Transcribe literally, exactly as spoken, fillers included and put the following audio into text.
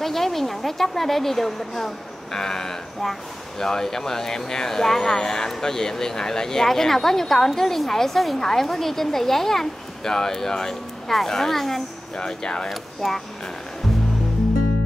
Cái giấy biên nhận thế chấp đó để đi đường bình thường. À. Dạ. Rồi, cảm ơn em ha. Rồi, Dạ rồi. Anh có gì anh liên hệ lại với em nha. Dạ, khi nào có nhu cầu anh cứ liên hệ, số điện thoại em có ghi trên tờ giấy anh. Rồi rồi. rồi. Rồi, Cảm ơn anh. Rồi, chào em. Dạ. À.